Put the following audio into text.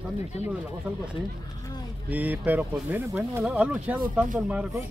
Están diciendo de la voz algo así. Pero pues miren, bueno, ha luchado tanto el Marcos.